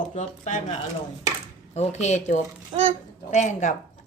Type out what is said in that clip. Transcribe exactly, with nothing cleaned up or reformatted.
แล้วแป้งอะอร่อย โอเคจบ แป้งกับ